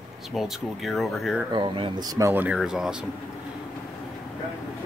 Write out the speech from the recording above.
Some old school gear over here. Oh man, the smell in here is awesome.